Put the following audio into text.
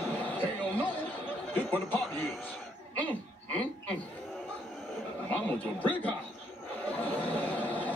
Hell no. This where the party is. Mama's a brick house.